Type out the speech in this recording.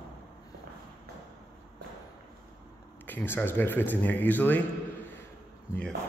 King size bed fits in here easily. You have